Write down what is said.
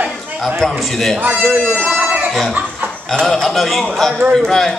I promise you that. I agree with you. Yeah. I know you're right.